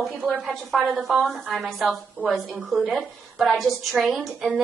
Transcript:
People are petrified of the phone. I myself was included, but I just trained, and